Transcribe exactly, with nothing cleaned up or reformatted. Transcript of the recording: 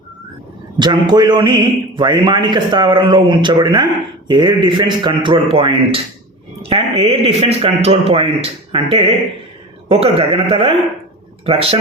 జంకోయ్లోని వైమానిక స్థావరంలో ఉంచబడిన air defence control point. And air defence control point అంటే ఒక గగనతల రక్షణ.